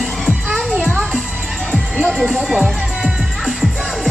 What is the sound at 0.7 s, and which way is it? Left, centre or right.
Music, right.